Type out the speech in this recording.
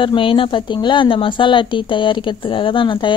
மெயினாக பார்த்தீங்களா அந்த மசாலா டீ தயாரிக்கிறதுக்காக தான் நான்.